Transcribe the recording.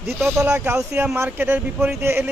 দ্বিতীয়তলা গাউসিয়া মার্কেটের বিপরীতে।